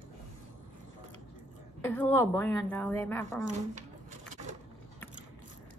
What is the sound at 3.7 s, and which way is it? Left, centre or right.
Wood, centre.